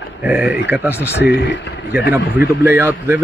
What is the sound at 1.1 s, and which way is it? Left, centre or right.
Speech, left.